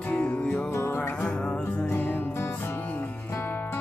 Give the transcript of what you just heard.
To your eyes and see.